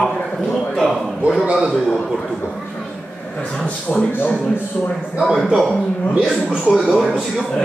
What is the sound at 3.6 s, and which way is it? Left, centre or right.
Speech, centre.